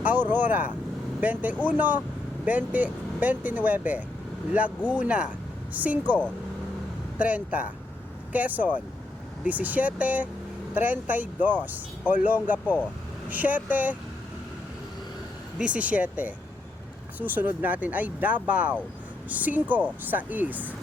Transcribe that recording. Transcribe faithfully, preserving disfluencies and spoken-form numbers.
Aurora, twenty-one, twenty, twenty-nine. Laguna, five, thirty. Quezon, seventeen, thirty-two. Olongapo, seven, seventeen. Susunod natin ay Davao, five, six.